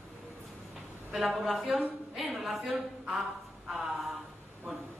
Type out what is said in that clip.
De la población en relación a bueno,